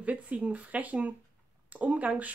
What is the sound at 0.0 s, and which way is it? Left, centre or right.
A woman's voice, right.